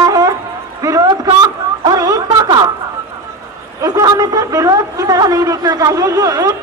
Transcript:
है विरोध का और एकता का। इसे हमें सिर्फ विरोध की तरह नहीं देखना चाहिए, ये एक।